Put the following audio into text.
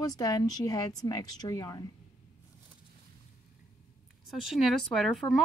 Was done, she had some extra yarn. So she knit a sweater for